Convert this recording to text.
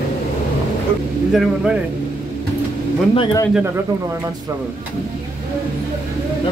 Indian मोनबाय नै, मोननो नागिरा इन्डियाना बिराद दं दं मानसिफ्राबो।